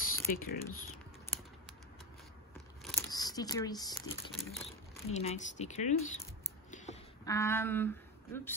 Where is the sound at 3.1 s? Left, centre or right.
Centre.